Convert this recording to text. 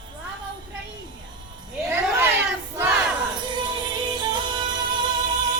Слава Україні! Героям слава!